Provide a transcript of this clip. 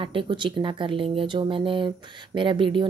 आटे को चिकना कर लेंगे। जो मैंने मेरा वीडियो।